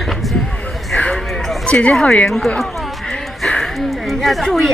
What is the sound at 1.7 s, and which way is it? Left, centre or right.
Speech, left.